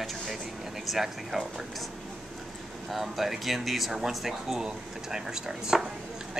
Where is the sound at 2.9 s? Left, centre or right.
Centre.